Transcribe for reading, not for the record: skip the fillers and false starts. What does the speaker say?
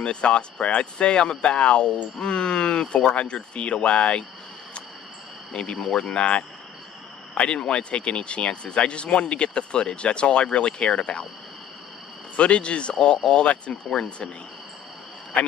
This osprey. I'd say I'm about 400 feet away. Maybe more than that. I didn't want to take any chances. I just wanted to get the footage. That's all I really cared about. Footage is all that's important to me.